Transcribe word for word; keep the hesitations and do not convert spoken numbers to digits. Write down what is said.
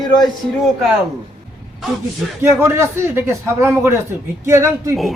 রয় চিরকাল। তুই কি ভিক্ষা করে আসছিস নাকি সাবলামো করে আসছিস? ভিক্ষা যাং তুই।